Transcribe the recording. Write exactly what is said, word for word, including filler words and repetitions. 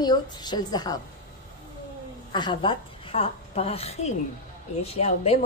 של זהב. אהבת הפרחים. יש לי הרבה.